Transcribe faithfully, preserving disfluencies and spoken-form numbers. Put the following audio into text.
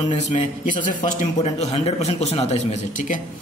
में, ये सबसे फर्स्ट इंपॉर्टेंट, तो hundred percent question आता है इसमें से, ठीक है।